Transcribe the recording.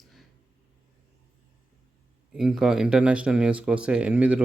ఇంకా ఇంటర్నేషనల్ న్యూస్కి వస్తే 8.